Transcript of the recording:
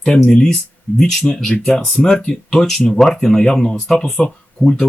Темний ліс, Вічне життя смерті точно варті наявного статусу культових.